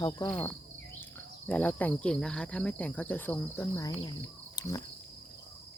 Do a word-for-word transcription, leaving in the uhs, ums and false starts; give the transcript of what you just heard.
เขาก็ แต่เราแต่งกิ่งนะคะ ถ้าไม่แต่งเขาจะทรงต้นไม้อย่างนี้